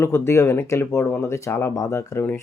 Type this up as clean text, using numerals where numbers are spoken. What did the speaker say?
కొద్దిగా వెనక్కి వెళ్ళిపోవడం అన్నది చాలా బాధాకరమైన విషయం.